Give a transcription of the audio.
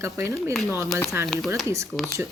లేకపోయినా మీరు normal sandal కూడా తీసుకోవచ్చు.